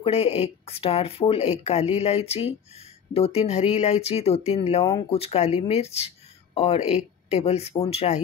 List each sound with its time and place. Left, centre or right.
0.0 s speech: left